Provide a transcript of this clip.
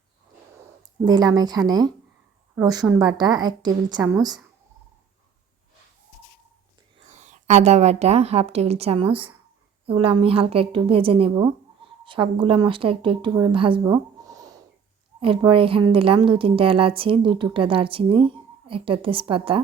দিলাম এখানে রসুন বাটা 1 টেবিল চামচ, আদা বাটা হাফ টেবিল চামচ। এগুলো আমি হালকা একটু ভেজে নেব। সবগুলো মশলা একটু একটু করে ভাজবো। এরপর এখানে দিলাম 2-3টা এলাচি, 2 টুকরা দারচিনি, একটা তেজপাতা।